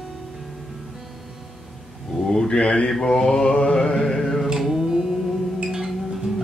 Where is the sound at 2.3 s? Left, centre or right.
Centre.